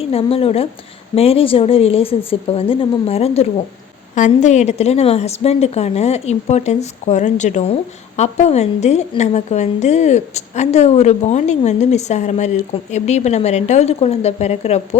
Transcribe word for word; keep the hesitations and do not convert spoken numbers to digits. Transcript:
நம்மளோட மேரேஜோட ரிலேஷன்ஷிப்பை வந்து நம்ம மறந்துடுவோம். அந்த இடத்துல நம்ம ஹஸ்பண்டுக்கான இம்பார்ட்டன்ஸ் குறைஞ்சிடும். அப்போ வந்து நமக்கு வந்து அந்த ஒரு பாண்டிங் வந்து மிஸ் ஆகிற மாதிரி இருக்கும். எப்படி இப்போ நம்ம ரெண்டாவது குழந்த பிறக்கிறப்போ.